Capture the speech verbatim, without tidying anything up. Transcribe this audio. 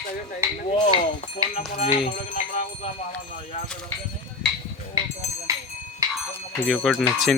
ఇది ఒకటి నచ్చింది.